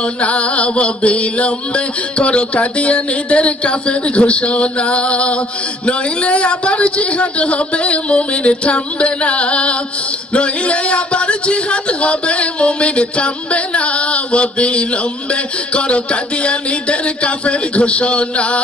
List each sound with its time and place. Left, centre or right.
0.0 s music: left
5.9 s a man's voice: left